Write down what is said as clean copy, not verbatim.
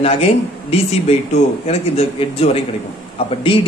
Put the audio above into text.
Again DC by 2 எனக்கு இந்த edge வரையும் கிடைக்கும். அப்போ.